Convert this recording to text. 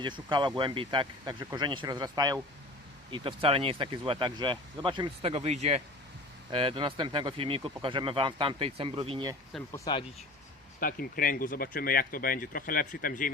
Szukała głębiej, tak, także korzenie się rozrastają i to wcale nie jest takie złe, także zobaczymy, co z tego wyjdzie. Do następnego filmiku pokażemy Wam w tamtej cembrowinie, chcę posadzić w takim kręgu, zobaczymy, jak to będzie. Trochę lepszej tam ziemi.